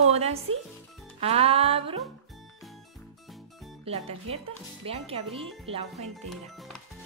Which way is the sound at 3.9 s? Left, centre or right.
Centre.